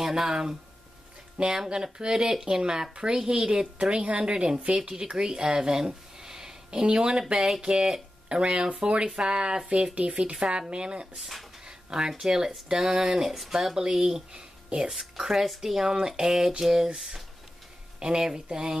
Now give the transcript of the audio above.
And now I'm going to put it in my preheated 350-degree oven. And you want to bake it around 45, 50, 55 minutes or until it's done. It's bubbly, it's crusty on the edges and everything.